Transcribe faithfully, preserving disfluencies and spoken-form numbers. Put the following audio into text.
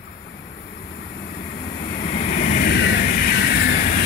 (no speech)